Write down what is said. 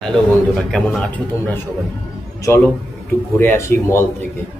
Hello বন্ধুরা, কেমন আছো তোমরা সবাই? চলো একটু ঘুরে আসি মল থেকে।